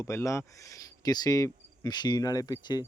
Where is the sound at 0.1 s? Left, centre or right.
Left.